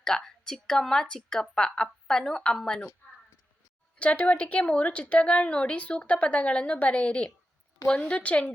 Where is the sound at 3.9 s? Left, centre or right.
Left.